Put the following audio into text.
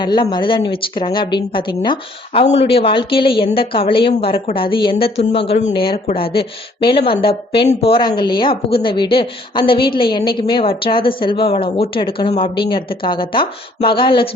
நல்லா மருதாணி வச்சுக்கிறாங்க அப்படின்னு பார்த்தீங்கன்னா, அவங்களுடைய வாழ்க்கையில எந்த கவலையும் வரக்கூடாது, எந்த துன்பங்களும் நேரக்கூடாது. மேலும் அந்த பெண் போறாங்க இல்லையா புகுந்த வீடு, அந்த வீட்டில் என்றைக்குமே வற்றாத செல்வ வளம் ஊற்றெடுக்கணும் அப்படிங்கிறதுக்காகத்தான் மகாலட்சுமி.